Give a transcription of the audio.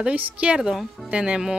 Lado izquierdo tenemos